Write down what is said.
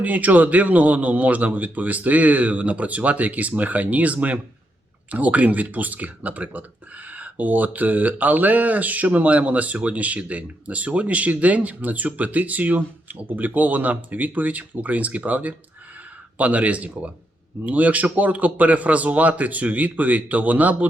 Нічого дивного, ну, можна відповісти, напрацювати якісь механізми, окрім відпустки, наприклад. От, але що ми маємо на сьогоднішній день? На сьогоднішній день на цю петицію опублікована відповідь в "Українській правді" пана Резнікова. Ну, якщо коротко перефразувати цю відповідь, то вона буде.